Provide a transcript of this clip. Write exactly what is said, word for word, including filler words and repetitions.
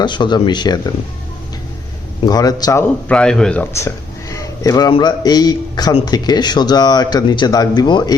সোজা মিশিয়ে দেন। ঘরের চাল প্রায় হয়ে যাচ্ছে। এবার আমরা এইখান থেকে সোজা একটা নিচে দাগ দিব। এই।